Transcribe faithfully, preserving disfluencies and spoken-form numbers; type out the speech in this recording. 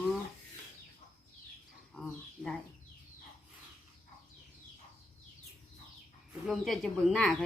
อ๋อ ได้ ตกลงเจ้าจะเบิ่งหน้าเขา